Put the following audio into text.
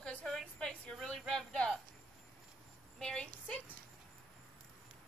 Because her and Spicy are really revved up. Mary, sit.